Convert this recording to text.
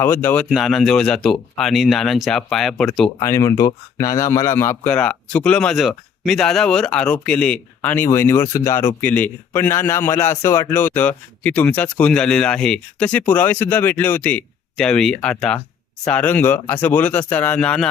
धावत धावत नानांजवळ जातो आणि नानांच्या पाया पडतो आणि म्हणतो, नाना, मला माफ करा, चुकलं माझं. मी दादावर आरोप केले आणि वहिनीवर सुद्धा आरोप केले, पण नाना, मला असं वाटलं होतं की तुमचाच खून झालेला आहे. तसे पुरावे सुद्धा भेटले होते. त्यावेळी आता सारंग असं बोलत असताना नाना.